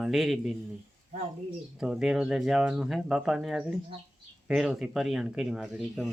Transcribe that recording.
લીરીબેનની. તો દેરોદર જવાનું હે બાપાને આગળ ભેરોથી પરિયાણ કર્યું આગળ. કે.